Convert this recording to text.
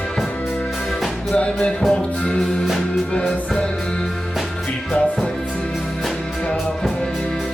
Grajmy, chłopcy weseli, kwita sekcji kapeli.